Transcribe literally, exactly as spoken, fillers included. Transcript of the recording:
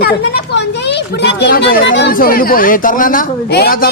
తరుణన్న phone చేయి ఇప్పుడు. పిలుపు ఏ తరుణన్నా?